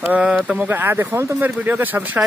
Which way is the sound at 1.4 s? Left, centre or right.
Right.